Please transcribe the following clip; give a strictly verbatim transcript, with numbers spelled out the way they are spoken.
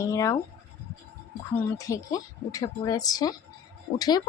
মেয়েরাও ঘুম থেকে উঠে পড়েছে, উঠে।